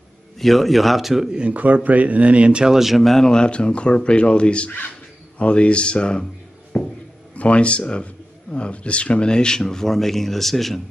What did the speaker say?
You'll have to incorporate, and any intelligent man will have to incorporate all these points of discrimination before making a decision.